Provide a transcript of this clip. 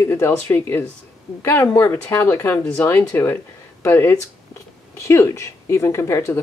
The Dell Streak is got a more of a tablet kind of design to it, but it's huge even compared to the